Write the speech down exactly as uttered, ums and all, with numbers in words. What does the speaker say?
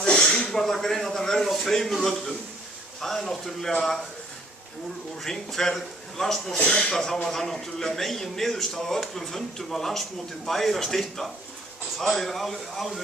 Hringvarðargreinarnar verða á tveimur völlum. Það er náttúrulega úr, úr hringferð landsmótsnefndar, þá var það náttúrulega megin niðurstaða á öllum fundum að landsmótið bæri að stytta og það er al, alveg.